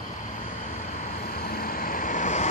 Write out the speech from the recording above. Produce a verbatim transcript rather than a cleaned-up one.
(no speech)